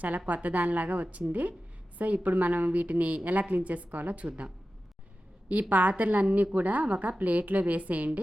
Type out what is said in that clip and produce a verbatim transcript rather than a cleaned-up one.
చాలా కొత్త దానిలాగా వచ్చింది. సో ఇప్పుడు మనం వీటిని ఎలా క్లీన్ చేసుకోవాలో చూద్దాం. ఈ పాత్రలన్నీ కూడా ఒక ప్లేట్లో వేసేయండి.